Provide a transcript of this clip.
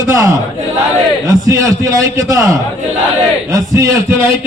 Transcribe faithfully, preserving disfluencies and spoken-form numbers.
SC ఎస్టీల ఐక్యత, SC ఎస్టీల ఐక్యత.